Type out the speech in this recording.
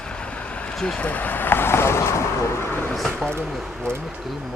В честь сказочных порубки из спаленных хвойных три.